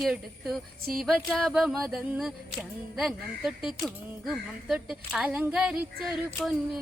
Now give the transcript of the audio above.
എടുത്തു ശിവചാപമതന്ന് ചന്ദനം തൊട്ട് കുങ്കുമം തൊട്ട് അലങ്കരിച്ചൊരു പൊൻവിള.